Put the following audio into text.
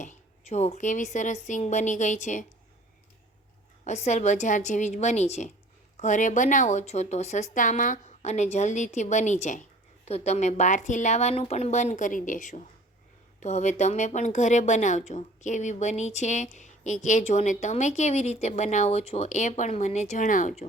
જો કેવી સરસ સિંગ બની ગઈ છે, અસલ બજાર જેવી જ બની છે. ઘરે બનાવો છો તો સસ્તામાં અને જલ્દીથી બની જાય, તો તમે બહારથી લાવવાનું પણ બંધ કરી દેશો. તો હવે તમે પણ ઘરે બનાવજો, કેવી બની છે એ કહેજો અને તમે કેવી રીતે બનાવો છો એ પણ મને જણાવજો.